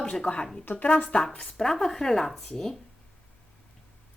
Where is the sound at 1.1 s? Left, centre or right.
Centre.